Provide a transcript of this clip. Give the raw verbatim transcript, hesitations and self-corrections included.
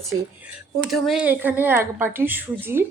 প্রথমে এখানে এক বাটি সুজি।